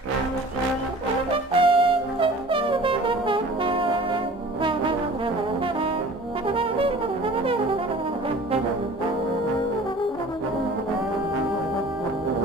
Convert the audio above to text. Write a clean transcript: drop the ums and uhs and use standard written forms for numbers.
(no speech)